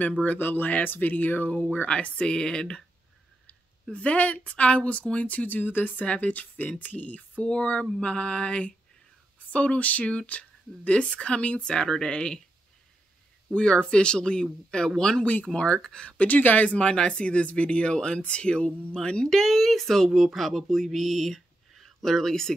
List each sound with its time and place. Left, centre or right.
0.2 s a sound: left
0.8 s speech: left; by 2.8 s centre
3.9 s speech: left
6.0 s speech: left
6.8 s a sound: left
7.4 s speech: left
11.6 s speech: centre
13.5 s speech: left
19.3 s speech: centre